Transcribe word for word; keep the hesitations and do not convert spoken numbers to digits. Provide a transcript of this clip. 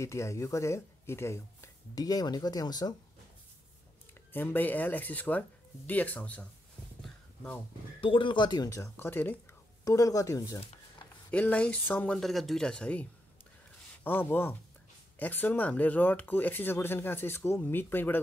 यति आयो। यो कति आयो? यति आयो। डिआई भनेको कति आउँछ? M by L x square dx आउँछ। Now total कति हुन्छ? कति अरे? टोटल कति हुन्छ? यसलाई सम गर्ने तरिका दुईवटा छ है। अब एक्चुअलमा हामीले रडको axis of rotation कहाँ छ? यसको मिड पोइन्टबाट।